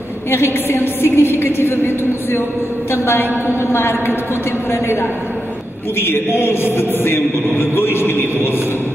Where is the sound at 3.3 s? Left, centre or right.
Right.